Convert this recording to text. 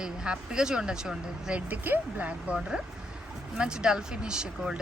హ్యాపీగా చూడండి. చూడండి, రెడ్కి బ్లాక్ బార్డర్, మంచి dull finish gold.